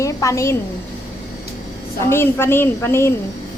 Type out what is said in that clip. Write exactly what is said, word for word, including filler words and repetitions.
ปลานิล ปลานิลปลานิลปลานิล